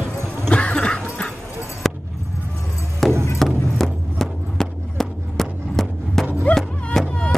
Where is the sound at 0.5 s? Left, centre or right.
Left.